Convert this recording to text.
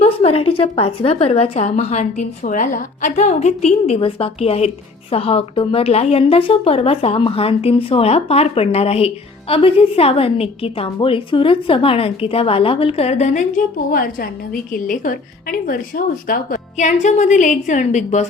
Boss मराठीच्या पाचव्या पर्वाच्या महाअंतिम सोहळ्याला आता अवघे 3 दिवस बाकी आहेत. 6 ऑक्टोबरला यंदाच्या पर्वाचा महाअंतिम सोहळा पार पडणार आहे. अभिजित सावंत, निक्की तांबोळी, सूरज चव्हाण, अंकिता वालावलकर, धनंजय पोवार, जान्हवी किल्लेकर आणि वर्षा उसगावकर यांच्यामधील एक जण बिग बॉस.